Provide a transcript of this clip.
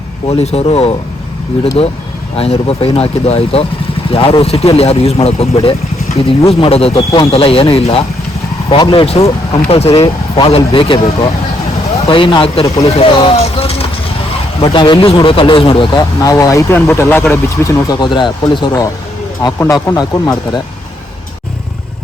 ಪೊಲೀಸರು ಹಿಡಿದು 500 ರೂಪಾಯಿ ಫೈನ್ ಹಾಕಿದ್ದು ಆಯಿತು. ಯಾರು ಸಿಟಿಯಲ್ಲಿ ಯಾರು ಯೂಸ್ ಮಾಡೋಕೆ ಹೋಗಬೇಡಿ. ಇದು ಯೂಸ್ ಮಾಡೋದು ತಪ್ಪು ಅಂತೆಲ್ಲ ಏನೂ ಇಲ್ಲ. Fog lights compulsory ಫಾಗಲ್ಲಿ ಬೇಕೇ ಬೇಕು. ಫೈನ್ ಹಾಕ್ತಾರೆ ಪೊಲೀಸರು. ಬಟ್ ನಾವು ಎಲ್ಲಿ ಯೂಸ್ ಮಾಡಬೇಕು ಅಲ್ಲೇ ಯೂಸ್ ಮಾಡಬೇಕು. ನಾವು ಐತೆ ಅಂದ್ಬಿಟ್ಟು ಎಲ್ಲ ಕಡೆ ಬಿಚ್ಚಿ ಬಿಚ್ಚಿ ನೋಡ್ಸೋಕೆ ಹೋದರೆ ಪೊಲೀಸರು ಹಾಕ್ಕೊಂಡು ಹಾಕ್ಕೊಂಡು ಹಾಕ್ಕೊಂಡು ಮಾಡ್ತಾರೆ.